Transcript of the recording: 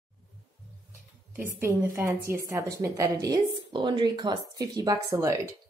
This being the fancy establishment that it is, laundry costs 50 bucks a load.